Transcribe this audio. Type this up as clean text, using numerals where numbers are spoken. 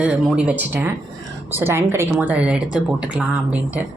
மூடி வச்சுட்டேன். So time கிடைக்கும் போது அதை எடுத்து போட்டுக்கலாம் அப்படின்ட்டு.